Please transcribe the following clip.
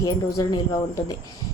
రోజులు నిల్వ ఉంటుంది.